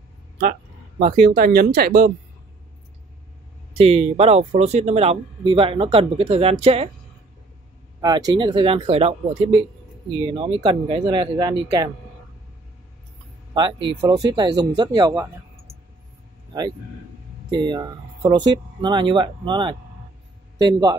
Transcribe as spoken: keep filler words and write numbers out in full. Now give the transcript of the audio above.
Đó. Và khi chúng ta nhấn chạy bơm thì bắt đầu flow switch nó mới đóng. Vì vậy nó cần một cái thời gian trễ, à, chính là cái thời gian khởi động của thiết bị thì nó mới cần cái rơ le thời gian đi kèm. Đấy, thì flow switch này dùng rất nhiều các bạn nhé. Đấy, thì uh, flow switch nó là như vậy, nó là tên gọi.